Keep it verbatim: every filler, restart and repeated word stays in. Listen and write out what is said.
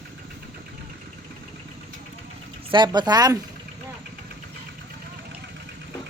แซ่บบ่ทาม?